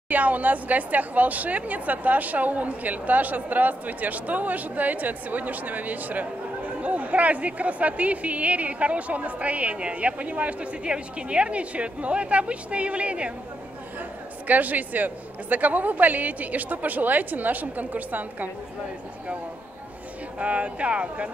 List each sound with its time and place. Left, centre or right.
0.1 s speech: right
14.5 s speech: right
20.3 s speech: right